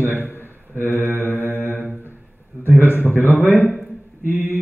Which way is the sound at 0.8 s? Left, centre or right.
Right.